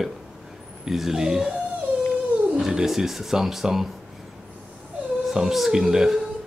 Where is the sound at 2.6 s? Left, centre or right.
Centre.